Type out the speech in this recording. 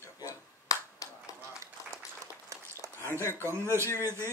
هاڻي ته ڪم نصيبي ٿي.